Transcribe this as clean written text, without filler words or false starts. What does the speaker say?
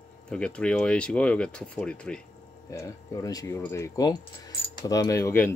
여기 308이고 여기 243. 예, 이런 식으로 되어 있고, 그 다음에 요게.